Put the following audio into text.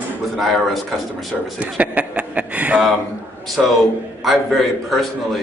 with an IRS customer service agent. So I very personally